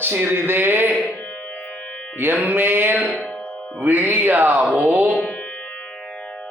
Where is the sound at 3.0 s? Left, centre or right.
Centre.